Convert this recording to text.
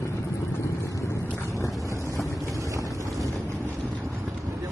(no speech)